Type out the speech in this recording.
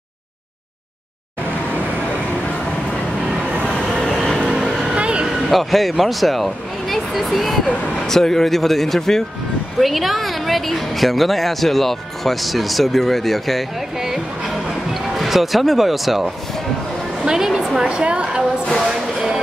Hi. Oh, hey, Marcel. Hey, nice to see you. So, you ready for the interview? Bring it on, I'm ready. Okay, I'm gonna ask you a lot of questions, so be ready, okay? Okay. So tell me about yourself. My name is Marcel. I was born in